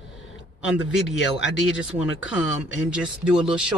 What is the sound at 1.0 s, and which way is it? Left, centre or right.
Speech, left.